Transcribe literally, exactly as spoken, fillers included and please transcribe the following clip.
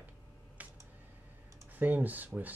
Themes with